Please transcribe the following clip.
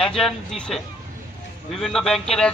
Agent দিছে, বিভিন্ন ব্যাংকের।